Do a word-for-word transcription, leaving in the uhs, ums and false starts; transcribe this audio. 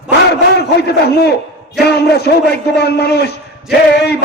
বারবার কইতে থাকবো যে আমরা সৌভাগ্যবান মানুষ যে এই।